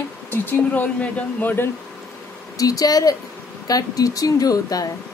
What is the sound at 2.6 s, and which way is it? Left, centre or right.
Speech, left.